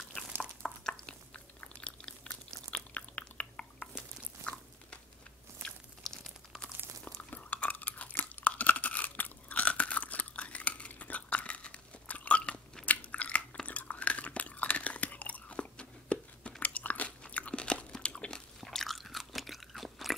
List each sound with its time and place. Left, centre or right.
0.4 s a sound: centre
2.9 s chewing: left
7.2 s crunch: left
17.2 s biting: centre
18.6 s crunch: centre